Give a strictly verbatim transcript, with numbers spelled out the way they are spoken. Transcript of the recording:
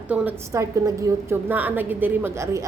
Atong nag-start ko nag-YouTube, naa na gid diri mag-ari.